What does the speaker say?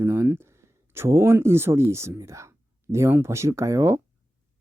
좋은 인솔이 있습니다. 내용 보실까요?